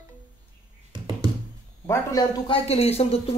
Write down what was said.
बाटुल्या, तू काय केलं हे समजा तू?